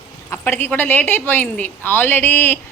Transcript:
అప్పటికి కూడా లేట్ అయిపోయింది ఆల్రెడీ.